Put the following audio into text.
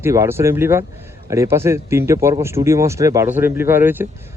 একটি 1200 এমপ্লিফায়ার, আর এপাশে তিনটে পরপর স্টুডিও মাস্টারের 1200 এমপ্লিফায়ার রয়েছে।